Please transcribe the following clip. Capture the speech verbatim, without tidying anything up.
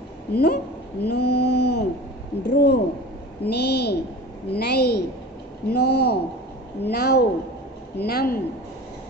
நு, நூ, ரு, நே, நை, நோ, now, நம்.